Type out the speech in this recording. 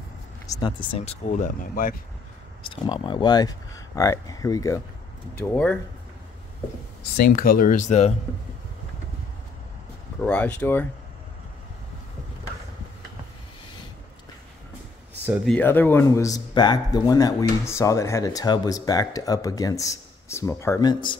It's not the same school that my wife is talking about my wife. All right, here we go. Door. Same color as the garage door. So the other one was back, the one that we saw that had a tub was backed up against some apartments.